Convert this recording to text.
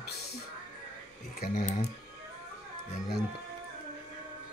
Psst. Di ka na ha. Yan lang.